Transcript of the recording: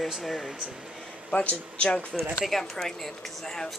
Nerds and a bunch of junk food. I think I'm pregnant because I have